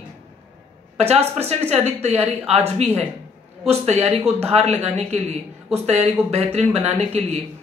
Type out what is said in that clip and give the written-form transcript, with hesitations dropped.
50% से अधिक तैयारी आज भी है। उस तैयारी को धार लगाने के लिए, उस तैयारी को बेहतरीन बनाने के लिए।